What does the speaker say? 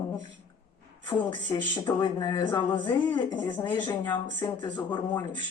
функції щитовидної залози зі зниженням синтезу гормонів.